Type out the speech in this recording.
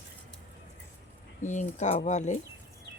ఇంకా అవ్వాలి.